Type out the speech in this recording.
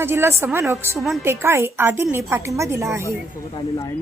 जिल्हा समन्वयक सुमन टेकाळे आदींनी पाठिंबा दिला आहे. सोबत आलेला आहे.